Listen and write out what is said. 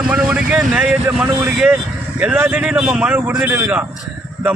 மனு கொடுக்க, மேயர்கிட்ட மனு கொடுக்க, எல்லாத்துலேயும் நம்ம மனு கொடுத்துட்டு இருக்கோம். இந்த.